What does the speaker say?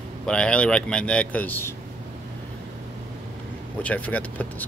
But I highly recommend that because, which I forgot to put this